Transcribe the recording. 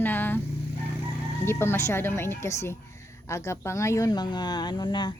Na hindi pa masyadong mainit kasi aga pa ngayon, mga ano na.